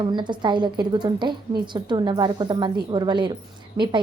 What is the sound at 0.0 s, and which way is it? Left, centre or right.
A woman's voice, centre.